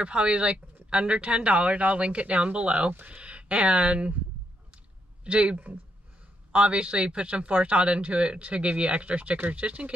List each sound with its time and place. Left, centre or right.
0.0 s a man's voice: right
5.2 s a man's voice: right